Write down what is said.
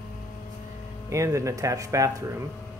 And an attached bathroom.